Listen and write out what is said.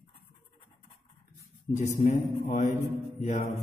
जिसमें ऑयल या।